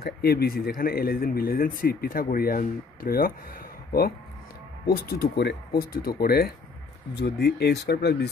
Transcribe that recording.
ABC, যেখানে a less than b less than c, Pythagorean ত্রয় ও প্রস্তুত করে যদি a square plus b।